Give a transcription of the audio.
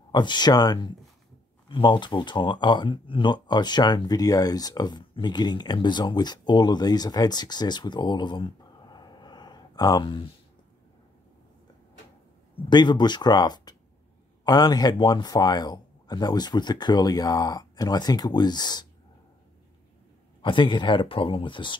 I've shown multiple times, I've shown videos of me getting embers on with all of these. I've had success with all of them. Beaver Bushcraft, I only had one fail, and that was with the Curly R, and I think it had a problem with the